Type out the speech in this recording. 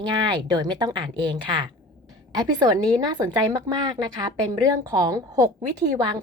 ง่ายๆ โดยไม่ต้องอ่านเองค่ะ Episode นี้น่าสนใจมากๆนะคะ เป็นเรื่องของ 6 วิธีวาง